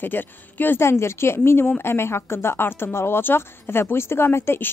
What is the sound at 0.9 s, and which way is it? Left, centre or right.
Speech, left.